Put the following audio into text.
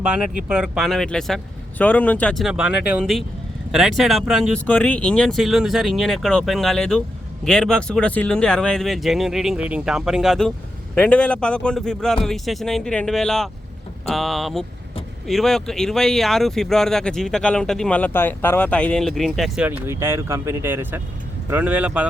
బానట్కి ఇప్పటివరకు పాన పెట్టలేదు సార్. షోరూమ్ నుంచి వచ్చిన బానటే ఉంది. Right side apron చూసుకోర్రి. Engine seal ఉంది సార్. ఇంజన్ ఎక్కడ ఓపెన్ కాలేదు. గేర్ బాక్స్ కూడా సీల్ ఉంది. 65,000 genuine reading, reading tampering కాదు. 2011 ఫిబ్రవరి రిజిస్ట్రేషన్ అయింది. 2021 26 ఫిబ్రవరి దాకా జీవితకాలం ఉంటుంది. మళ్ళీ తర్వాత 5 ఏళ్ళు గ్రీన్ ట్యాక్స్. ఈ tyre company tyre sir. 2011.